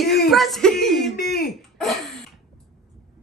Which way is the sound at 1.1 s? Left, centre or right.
Left.